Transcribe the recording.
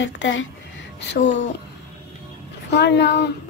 लगता है। So for now.